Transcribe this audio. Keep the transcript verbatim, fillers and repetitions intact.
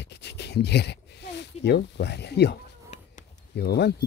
Kicsikém, gyere. Jó, várjál, jó. Jó van.